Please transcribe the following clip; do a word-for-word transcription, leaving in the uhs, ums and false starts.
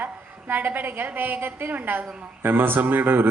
നടപടികൾ വേഗത്തിൽ ഉണ്ടാകുമോ? M S M ഇയുടെ ഒരു.